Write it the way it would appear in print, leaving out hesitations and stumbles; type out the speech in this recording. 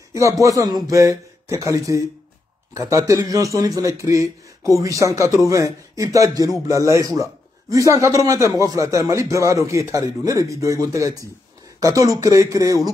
I ka boisson ninnu bɛɛ tɛ qualité. Ka taa télévision soni fɛnɛ créer ko 880, i bɛ taa jeliw bila live la. 880 tɛ mɔgɔ fila ta ye, Mali bɛɛ b'a dɔn k'e ta de don. Ne de b'i dɔn i ko n tɛgɛ ci. Ka t'olu créer olu.